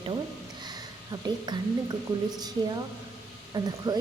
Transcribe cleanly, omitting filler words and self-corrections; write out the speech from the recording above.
அப்படியே கண்ணுக்கு குளிர்ச்சியாக அந்த.